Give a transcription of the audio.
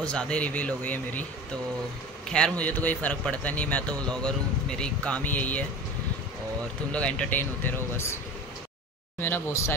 ज़्यादा रिवील हो गई है मेरी। तो खैर मुझे तो कोई फ़र्क पड़ता नहीं, मैं तो व्लॉगर हूँ, मेरी काम ही यही है और तुम लोग एंटरटेन होते रहो बस। मैं ना बहुत सारे।